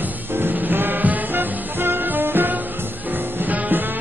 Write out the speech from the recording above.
(no speech)